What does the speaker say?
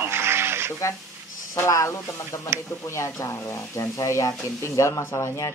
Nah, itu kan selalu teman-teman itu punya cara dan saya yakin tinggal masalahnya.